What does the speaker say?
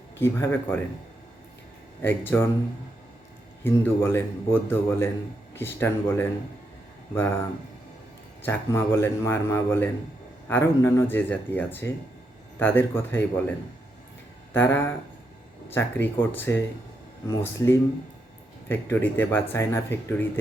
কিভাবে করেন? একজন হিন্দু বলেন, বৌদ্ধ বলেন, খ্রিস্টান বলেন বা চাকমা বলেন, মারমা বলেন, আরও অন্যান্য যে জাতি আছে তাদের কথাই বলেন, তারা চাকরি করছে মুসলিম ফ্যাক্টরিতে বা চায়না ফ্যাক্টরিতে।